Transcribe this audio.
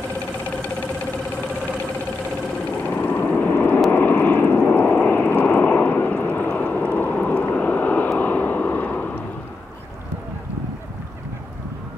(no speech)